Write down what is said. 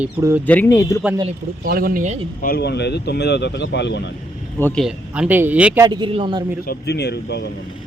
ఇప్పుడు జరిగిన ఎద్దుల పందాలు ఇప్పుడు పాల్గొన్నాయా? పాల్గొనలేదు, 9వ జతగా పాల్గొనాలి. ఓకే, అంటే ఏ కేటగిరీలో ఉన్నారు మీరు? సబ్ జూనియర్ విభాగంలో.